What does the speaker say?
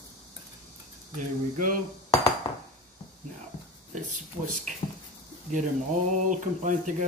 There we go. Now let's whisk, get them all combined together.